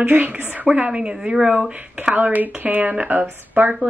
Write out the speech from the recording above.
Drink, so we're having a 0-calorie can of sparkling.